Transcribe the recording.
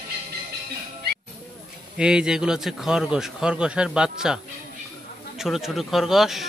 এই যেগুলো হচ্ছে খরগোশ, খরগোশের বাচ্চা, ছোট ছোট খরগোশ।